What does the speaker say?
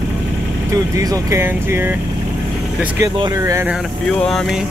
Two diesel cans here. The skid loader ran out of fuel on me.